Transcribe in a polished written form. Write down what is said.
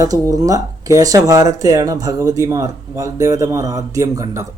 തൂർന്ന കേശഭാരത്തെയാണ് ഭഗവതിമാർ, വാഗ്ദേവതമാർ ആദ്യം കണ്ടത്.